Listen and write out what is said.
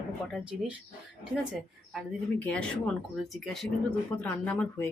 কটা জিনিস, ঠিক আছে। আর এদিকে আমি গ্যাসও অন করেছি, গ্যাসে কিন্তু দুপদ রান্না আমার হয়ে।